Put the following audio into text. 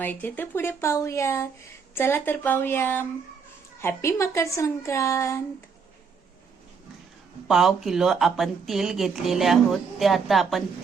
ते पुढे पाहूया. चला तर पाहूया. हॅपी मकर संक्रांत. पाव किलो आपण तेल घेतलेले आहोत, ते आता आपण.